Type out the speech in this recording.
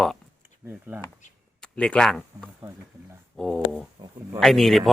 เลขล่าง เลขล่าง มันค่อยจะเป็นล่าง โอ้ ไอ้นี่นี่พอ